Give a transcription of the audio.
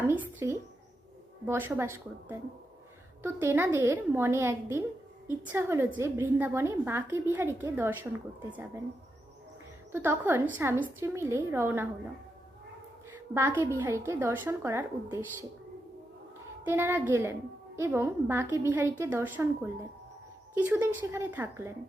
স্বামী স্ত্রী বসবাস করতেন। তো তেনাদের মনে একদিন ইচ্ছা হলো যে বৃন্দাবনে বাঁকে বিহারীকে দর্শন করতে যাবেন। তো তখন স্বামী স্ত্রী মিলে রওনা হলো বাঁকে বিহারীকে দর্শন করার উদ্দেশ্যে। তেনারা গেলেন এবং বাঁকে বিহারীকে দর্শন করলেন, কিছুদিন সেখানে থাকলেন।